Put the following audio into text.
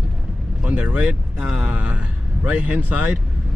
On the right hand side.